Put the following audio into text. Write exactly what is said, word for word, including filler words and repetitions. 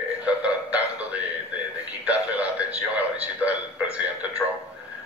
Está tratando de, de, de quitarle la atención a la visita del presidente Trump.